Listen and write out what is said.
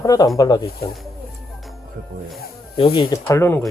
하나도 안 발라져 있잖아. 그게 뭐예요? 여기 이제 바르는 거.